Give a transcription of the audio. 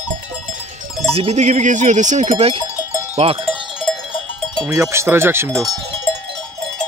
Zibidi gibi geziyor desene köpek. Bak. Onu yapıştıracak şimdi o.